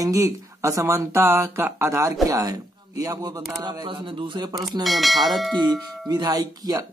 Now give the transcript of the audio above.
लैंगिक असमानता का आधार क्या है, ये आपको बताना। प्रश्न दूसरे प्रश्न में भारत की विधायिका।